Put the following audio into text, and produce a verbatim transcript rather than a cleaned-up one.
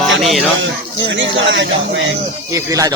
นี่เนาะ อันนี้คือลายดอกแวง นี่คือลาย